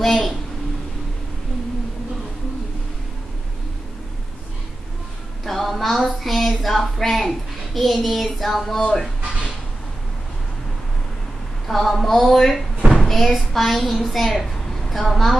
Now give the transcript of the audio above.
Way. The mouse has a friend. It is a mole. The mole lives by himself. The mouse.